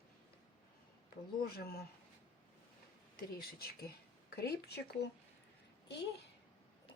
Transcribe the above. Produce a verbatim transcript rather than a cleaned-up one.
Положимо трішечки кріпчику і.